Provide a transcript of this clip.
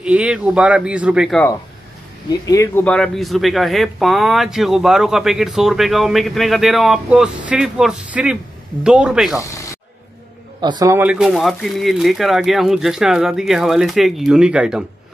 एक गुब्बारा 20 रुपए का, ये एक गुब्बारा 20 रुपए का है। 5 गुब्बारों का पैकेट 100 रुपए का, और मैं कितने का दे रहा हूँ आपको? सिर्फ और सिर्फ 2 रुपए का। अस्सलाम वालेकुम, आपके लिए लेकर आ गया हूँ जश्न आज़ादी के हवाले से एक यूनिक आइटम।